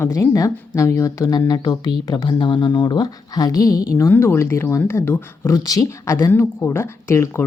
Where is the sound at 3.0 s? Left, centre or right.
Left.